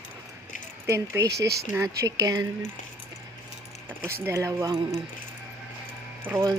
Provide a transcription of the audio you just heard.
10 pieces na chicken. Tapos dalawang roll.